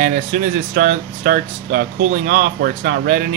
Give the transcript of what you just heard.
And as soon as it starts cooling off where it's not red anymore,